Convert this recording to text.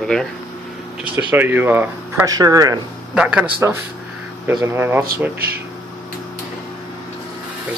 There, just to show you pressure and that kind of stuff. There's an on and off switch. There's